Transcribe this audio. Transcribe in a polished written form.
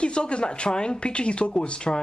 Hisoka's not trying. Picture Hisoka was trying.